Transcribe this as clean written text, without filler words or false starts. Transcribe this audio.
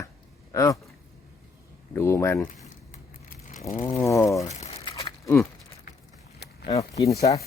เอา ดูมัน โอ้ เอากินซะ